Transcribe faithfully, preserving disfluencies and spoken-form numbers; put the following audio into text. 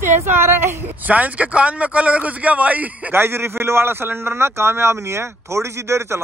ऐसा आ रहा है। साइंस के कान में कलर घुस गया भाई। गाइस रिफिल वाला सिलेंडर ना कामयाब नहीं है, थोड़ी सी देर चला।